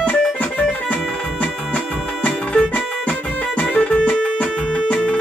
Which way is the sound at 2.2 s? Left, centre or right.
Left.